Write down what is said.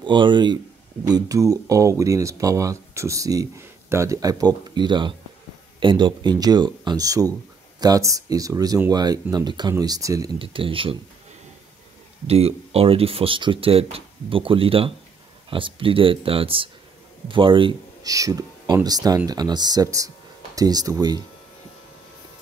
Buhari will do all within his power to see that the IPOB leader end up in jail, and so that is the reason why Nnamdi Kanu is still in detention. The already frustrated Boko leader has pleaded that Buhari should understand and accept things the way.